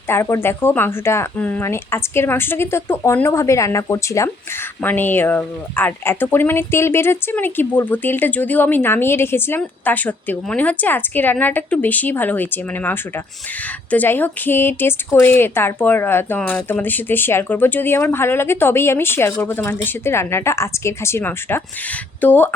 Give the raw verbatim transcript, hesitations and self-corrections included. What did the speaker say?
তারপর দেখো মাংসটা, মানে আজকের মাংসটা কিন্তু একটু অন্যভাবে রান্না করছিলাম, মানে আর এত পরিমাণে তেল বের হচ্ছে, মানে কি বলবো, তেলটা যদিও আমি নামিয়ে রেখেছিলাম তা সত্ত্বেও মনে হচ্ছে আজকের রান্নাটা একটু বেশিই ভালো হয়েছে, মানে মাংসটা। তো যাই হোক, খেয়ে টেস্ট করে তারপর তোমাদের সাথে শেয়ার করব। যদি আমার ভালো লাগে তবেই আমি শেয়ার করব তোমাদের সাথে রান্নাটা, আজকের খাসির মাংসটা। তো।